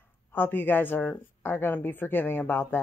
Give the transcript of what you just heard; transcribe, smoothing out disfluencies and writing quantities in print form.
Hope you guys are going to be forgiving about that.